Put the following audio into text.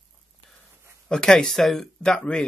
Okay, so that really